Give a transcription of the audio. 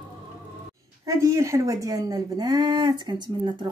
هذه هي الحلوة ديالنا البنات، كنتمنى.